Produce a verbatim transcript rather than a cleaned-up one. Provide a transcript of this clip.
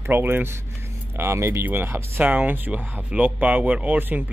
Problems. Uh, maybe you wanna have sounds, you wanna have low power, or simply